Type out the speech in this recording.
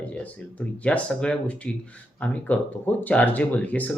असेल तर या सगळ्या गोष्टी आम्ही करतो. हो, चार्जेबल हे सगळं.